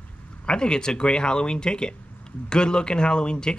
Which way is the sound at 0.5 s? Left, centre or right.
Left.